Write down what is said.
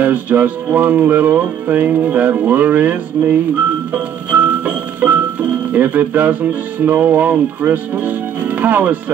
There's just one little thing that worries me. If it doesn't snow on Christmas, how is